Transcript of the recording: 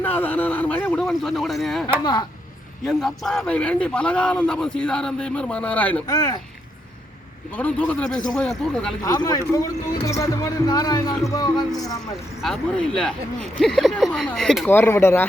நான் வழி விடுவேன்னு சொன்ன உடனே ஆமா. எங்க அப்பாவை வேண்டி பலகாலம் தபம் செய்தார் அந்த எம்பெருமான் நாராயணன். இப்ப கூட தூக்கத்துல பேசும்போது என் தூக்கம் கலைஞ்சு ஆமா, இப்ப கூட தூக்கத்துல பேசும்போது நாராயணன் அங்க போய் உட்காந்துக்கிற மாதிரி. அவரு இல்ல. கோரப்பட்டாரா?